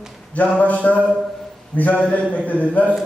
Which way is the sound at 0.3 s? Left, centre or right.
Left.